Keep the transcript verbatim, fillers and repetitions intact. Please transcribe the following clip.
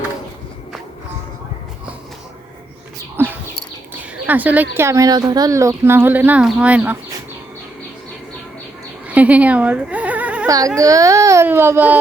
আসলে ক্যামেরা ধরার লোক না হলে না হয় না। আমার পাগল বাবা।